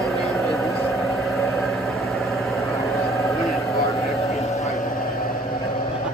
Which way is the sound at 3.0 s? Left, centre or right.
Centre.